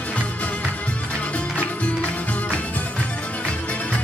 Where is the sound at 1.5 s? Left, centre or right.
Left.